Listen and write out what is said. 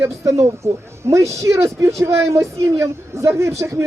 Обстановку. Ми щиро співчуваємо сім'ям загибших.